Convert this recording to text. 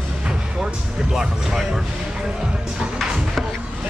Good block on the 5 bar.